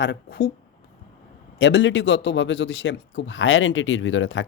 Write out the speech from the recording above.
আর খুব অ্যাবিলিটিগতভাবে যদি সে খুব হায়ার এন্টিটির ভিতরে থাকে।